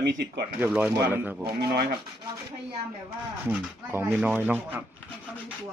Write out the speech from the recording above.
มีสิทธิ์ก่อนนะ เรียบร้อยหมดแล้วครับผม ของมีน้อยครับ เราจะพยายามแบบว่า ของมีน้อยเนาะ ครับ ให้เขารู้ตัว